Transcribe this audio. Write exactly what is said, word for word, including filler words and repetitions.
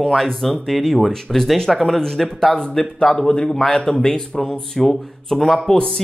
Com as anteriores. O presidente da Câmara dos Deputados, o deputado Rodrigo Maia, também se pronunciou sobre uma possível